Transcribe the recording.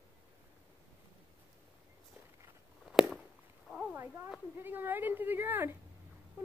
Oh my gosh, I'm hitting them right into the ground.